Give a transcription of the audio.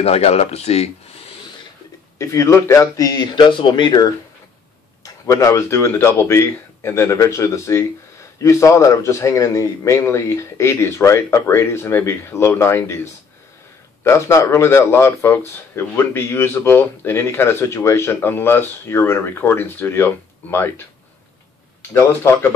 And then I got it up to C. If you looked at the decibel meter when I was doing the double B and then eventually the C, you saw that it was just hanging in the mainly 80s, right? Upper 80s and maybe low 90s. That's not really that loud, folks. It wouldn't be usable in any kind of situation unless you're in a recording studio. Might. Now let's talk about